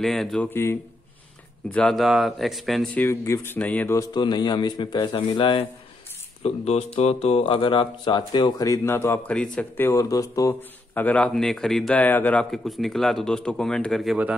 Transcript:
हैं, जो कि ज़्यादा एक्सपेंसिव गिफ्ट्स नहीं है दोस्तों, नहीं हमें इसमें पैसा मिला है तो दोस्तों। तो अगर आप चाहते हो ख़रीदना तो आप ख़रीद सकते हो। और दोस्तों अगर आपने ख़रीदा है, अगर आपके कुछ निकला तो दोस्तों कमेंट करके बताना।